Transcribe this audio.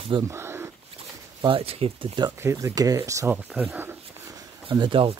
Them like to keep the gates open, and the dog.